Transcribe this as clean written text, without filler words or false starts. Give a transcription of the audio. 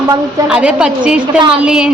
అదే పచ్చి ఇస్తే మళ్ళీ.